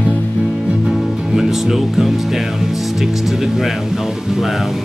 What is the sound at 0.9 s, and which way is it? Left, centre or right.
Music, centre.